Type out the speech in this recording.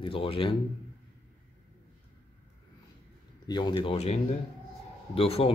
D'hydrogène, ion d'hydrogène de forme.